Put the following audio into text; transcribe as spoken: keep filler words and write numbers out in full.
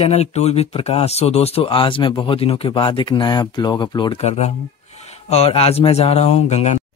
Channel tour with Prakash. So दोस्तों, आज मैं बहुत दिनों के बाद एक नया ब्लॉग अपलोड कर रहा हूँ और आज मैं जा रहा हूँ गंगा।